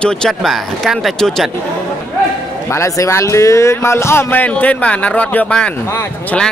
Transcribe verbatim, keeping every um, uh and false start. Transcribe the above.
ចូលចិត្តបាទកាន់តែចូលចិត្តបាទ។ ហើយសេវាលើកមកល្អមែនទេបាទ ណារត់យកបានឆ្លាំង។